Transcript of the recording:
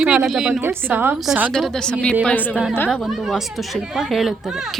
ಕಾಲದ ಬಗ್ಗೆ ಸಾಕಷ್ಟು ಸಾಗರದ ಈ ಸಮೀಪ ದೇವಸ್ಥಾನದ ಒಂದು ವಾಸ್ತುಶಿಲ್ಪ ಹೇಳುತ್ತದೆ.